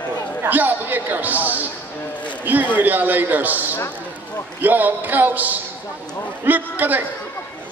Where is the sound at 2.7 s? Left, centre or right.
Right.